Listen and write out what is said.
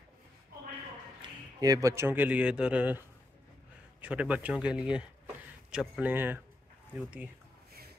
ये बच्चों के लिए इधर छोटे बच्चों के लिए चप्पलें हैं, जूती।